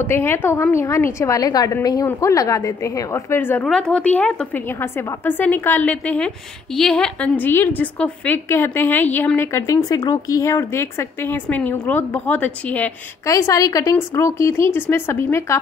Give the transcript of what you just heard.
होते हैं तो हम यहाँ नीचे वाले गार्डन में ही उनको लगा देते हैं और फिर ज़रूरत होती है तो फिर यहाँ से वापस से निकाल लेते हैं। ये है अंजीर जिसको फिग कहते हैं। ये हमने कटिंग से ग्रो की है और देख सकते हैं इसमें न्यू ग्रोथ बहुत अच्छी है। कई सारी कटिंग्स ग्रो की थी जिसमें सभी में काफ़ी।